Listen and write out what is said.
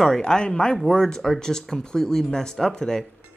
Sorry, my words are just completely messed up today.